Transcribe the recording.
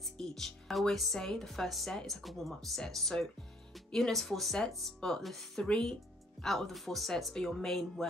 each. I always say the first set is like a warm-up set. So even though it's 4 sets, but the 3 out of the 4 sets are your main work.